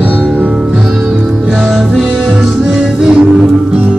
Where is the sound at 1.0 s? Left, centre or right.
Centre.